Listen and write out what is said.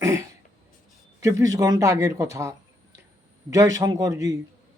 24 ঘন্টা আগের কথা, জয়শঙ্করজি।